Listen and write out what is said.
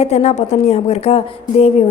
நேற்று என்ன பார்த்தோன்னு ஞாபகம் இருக்கா? தேவி.